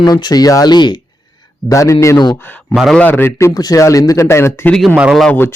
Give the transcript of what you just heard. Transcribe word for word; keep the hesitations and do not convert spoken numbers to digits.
చెయ్యాలి, దాన్ని నేను మరలా రెట్టింపు చేయాలి, ఎందుకంటే ఆయన తిరిగి మరలా వచ్చి.